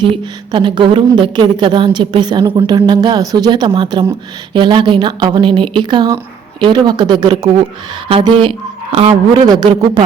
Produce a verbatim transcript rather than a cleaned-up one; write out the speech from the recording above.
తన గౌరవం దక్కేది కదా అని చెప్పేసి అనుకుంటుండగా సుజాత మాత్రం ఎలాగైనా అవనిని ఇక ఏరువాక దగ్గరకు, అదే ఆ ఊరు దగ్గరకు.